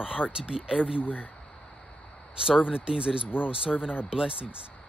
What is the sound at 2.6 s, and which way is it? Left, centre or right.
Speech, right.